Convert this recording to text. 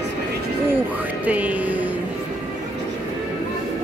Ух ты!